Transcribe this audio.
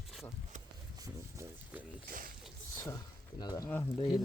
6, 2, 3, 4, 6, 3000। দেখে।